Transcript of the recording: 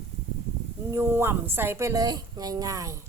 ย่วมใส่ไปเลย ง่ายๆ